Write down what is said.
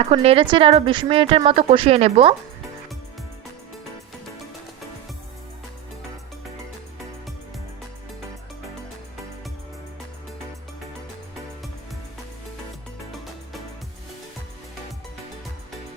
এখন নেড়েচেড়ে আরও 20 মিনিটের মতো কষিয়ে নেব।